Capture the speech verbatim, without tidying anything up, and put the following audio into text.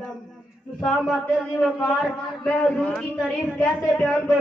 मुसामात वकार, मैं हुजूर की तारीफ कैसे बयान करूं?